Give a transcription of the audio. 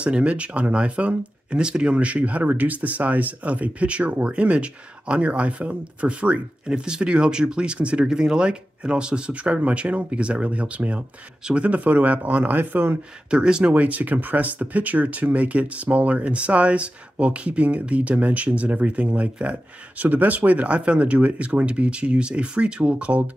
An image on an iPhone. In this video, I'm going to show you how to reduce the size of a picture or image on your iPhone for free. And if this video helps you, please consider giving it a like and also subscribe to my channel because that really helps me out. So within the photo app on iPhone, there is no way to compress the picture to make it smaller in size while keeping the dimensions and everything like that. So the best way that I found to do it is going to be to use a free tool called